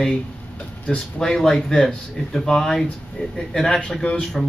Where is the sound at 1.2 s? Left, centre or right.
Centre.